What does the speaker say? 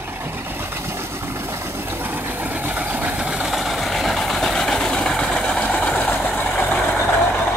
(no speech)